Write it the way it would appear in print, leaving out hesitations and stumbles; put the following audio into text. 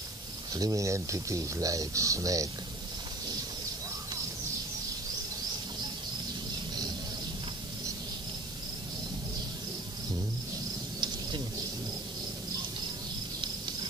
Living entities like snake. Continue.